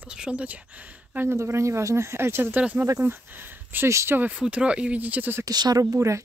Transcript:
Posprzątać. Ale no dobra, nieważne. Elcia to teraz ma taką przejściowe futro i widzicie, to jest takie szaro-burę.